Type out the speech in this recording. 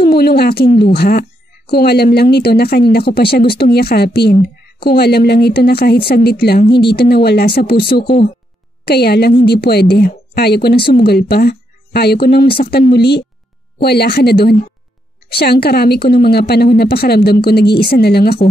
Tumulong aking luha. Kung alam lang nito na kanina ko pa siya gustong yakapin. Kung alam lang nito na kahit saglit lang hindi ito nawala sa puso ko. Kaya lang hindi pwede. Ayaw ko nang sumugal pa. Ayaw ko nang masaktan muli. Wala ka na doon. Siya ang karami ko ng mga panahon na pakiramdam ko nag-iisa na lang ako.